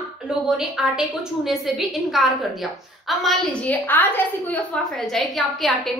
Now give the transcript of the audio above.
लोगों ने आटे को छूने से भी इनकार कर दिया। अब मान लीजिए आज ऐसी कोई अफवाह फैल जाए कि आपके आटे